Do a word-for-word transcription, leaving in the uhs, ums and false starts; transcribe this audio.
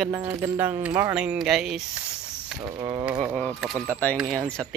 Magandang magandang morning, guys. So papunta tayo ngayon sa